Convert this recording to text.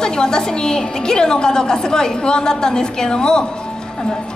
当に私にできるのかどうかすごい不安だったんですけれども、